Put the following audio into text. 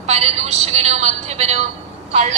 പരദൂഷകനോ മദ്യപനോ കള്ള.